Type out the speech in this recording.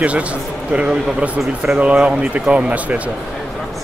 Rzeczy, które robi po prostu Wilfredo Leon i tylko on na świecie.